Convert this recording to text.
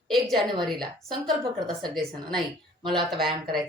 1 जानेवारीला संकल्प करतात सगळेजण, नाही, मला आता व्यायाम करायचा.